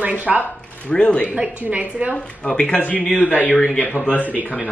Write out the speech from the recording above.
Shop. Really? Like 2 nights ago. Oh, because you knew that you were going to get publicity coming